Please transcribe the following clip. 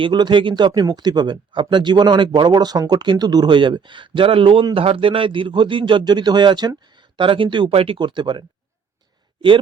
এগুলো থেকে কিন্তু আপনি মুক্তি পাবেন। আপনার জীবনে অনেক বড় বড় সংকট কিন্তু দূর হয়ে যাবে। যারা লোন ধার দেনায় দীর্ঘদিন জর্জরিত হয়ে আছেন তারা কিন্তু এই উপায়টি করতে পারেন। এর।